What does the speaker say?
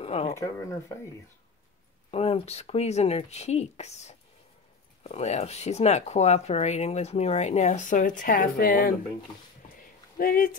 You're covering her face. Well, I'm squeezing her cheeks. Well, she's not cooperating with me right now, so it's half in. But it's